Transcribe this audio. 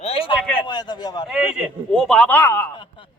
এই দেখেন, এই যে, ও বাবা।